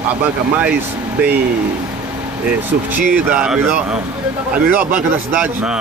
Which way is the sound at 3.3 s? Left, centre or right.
Centre.